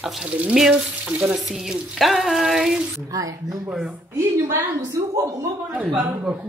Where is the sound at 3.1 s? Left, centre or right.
Right.